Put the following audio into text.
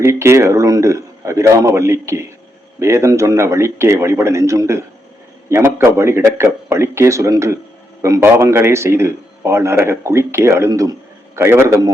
விழிக்கே அருளுண்டு அபிராம வல்லிக்கே வேதஞ் சொன்ன வழிக்கே வழிபட நெஞ்சுண்டு எமக்க வழி கிடக்கப் பழிக்கே சுழன்று வெம்பாவங்களே செய்து பாழ் நரகக் குழிக்கே அழுந்தும் கயவர் தம்மோ.